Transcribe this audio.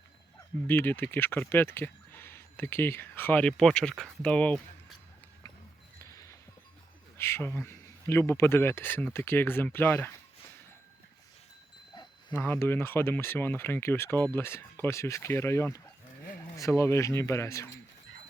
Білі такі шкарпетки, такий харі почерк давав. Що любо подивитися на такі екземпляри. Нагадую, знаходимося Івано-Франківська область, Косівський район, село Вижній Березів.